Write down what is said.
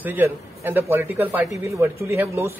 Decision and the political party will virtually have no.